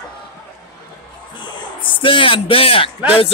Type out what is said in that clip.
Stand back. There's